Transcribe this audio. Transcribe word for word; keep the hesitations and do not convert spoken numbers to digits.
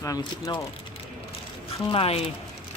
มันมีสัญญาณข้างใน